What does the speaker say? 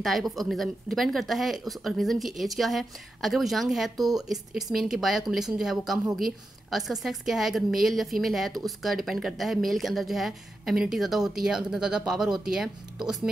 Type of organism depend करता है उस ऑर्गेनिज्म की एज क्या है। अगर वो यंग है तो it's mean कि बायोअक्यूमुलेशन जो है वो कम होगी। उसका सेक्स क्या है, अगर मेल या फीमेल है तो उसका डिपेंड करता है। मेल के अंदर जो है इम्यूनिटी ज़्यादा होती है, उनके अंदर ज़्यादा पावर होती है, तो उसमें।